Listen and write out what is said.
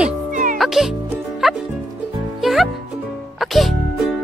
Okay, hopp. Ja, hopp. Okay.